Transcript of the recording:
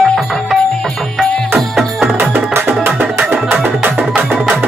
(no speech)